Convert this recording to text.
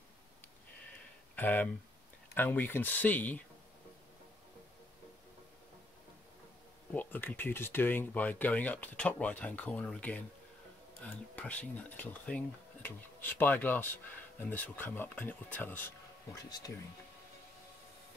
And we can see what the computer's doing by going up to the top right hand corner again and pressing that little thing, little spyglass, and this will come up and it will tell us what it's doing.